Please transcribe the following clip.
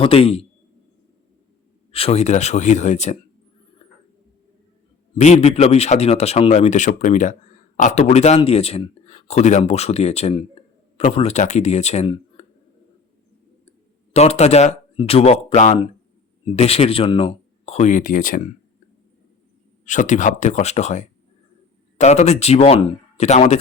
হতেই শহীদরা শহীদ হয়েছেন। বীর বিপ্লবী স্বাধীনতা সংগ্রামী দেশপ্রেমীরা আত্মবলিদান দিয়েছেন। ক্ষুদিরাম বসু দিয়েছেন, প্রফুল্ল চাকি দিয়েছেন, তরতাজা যুবক প্রাণ দেশের জন্য খুইয়ে দিয়েছেন। সত্যি ভাবতে কষ্ট হয়। তারা তাদের জীবন, যেটা আমাদের